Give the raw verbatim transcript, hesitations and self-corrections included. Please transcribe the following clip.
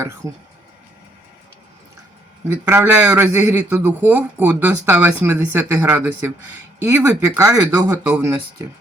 Відправляю розігріту духовку до ста вісімдесяти градусів і випікаю до готовності.